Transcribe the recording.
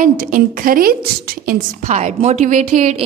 Encouraged, inspired, motivated.